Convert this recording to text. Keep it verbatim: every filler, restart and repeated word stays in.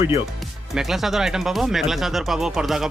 দিয়ক। মেখেলা চাদৰ আইটেম পাব, মেখেলা চাদৰ পাব, পৰ্দা।